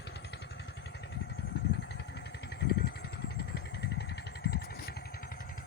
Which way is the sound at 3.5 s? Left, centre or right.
Left.